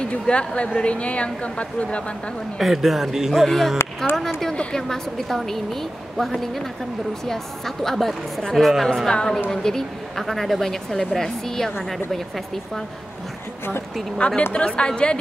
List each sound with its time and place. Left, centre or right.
0.0 s a woman's voice: left
2.6 s speech: centre
3.4 s a woman's voice: centre
4.8 s a woman's voice: centre
14.1 s speech: centre